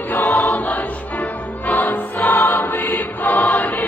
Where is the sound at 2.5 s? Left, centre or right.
Left.